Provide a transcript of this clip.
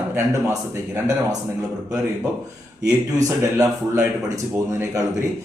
2 മാസത്തേക്ക്, 2.5 മാസം നിങ്ങൾ പ്രിപ്പയർ ചെയ്യുമ്പോൾ A to Z എല്ലാം ഫുള്ളായിട്ട് പഠിച്ചു പോകുന്നതിനേക്കാൾ ഉപരി.